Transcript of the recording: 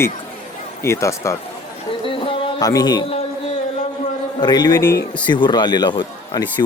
येत असतात. आम्हीही रेल्वेने सिहोरला आलेलो आहोत आणि.